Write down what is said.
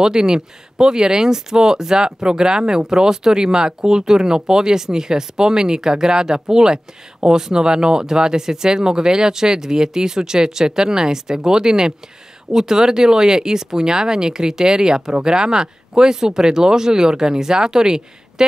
Godini Povjerenstvo za programe u prostorima kulturno-povijesnih spomenika grada Pule, osnovano 27. veljače 2014. godine, utvrdilo je ispunjavanje kriterija programa koje su predložili organizatori te